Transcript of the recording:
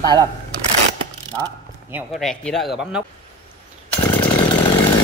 Tay lên. Đó, nghe một cái rẹt gì đó rồi bấm nút.